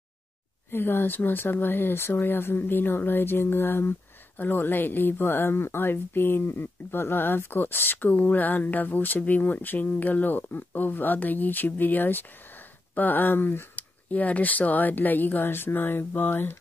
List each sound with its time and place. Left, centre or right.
0.7 s speech: left